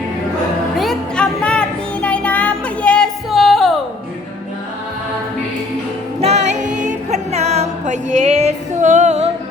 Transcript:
ฤทธิ์อำนาจมีในนามพระเยซู ในพระนามพระเยซู